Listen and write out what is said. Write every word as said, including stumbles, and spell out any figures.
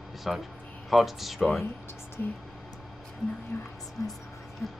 It's like hard to describe. Just to familiarise myself with your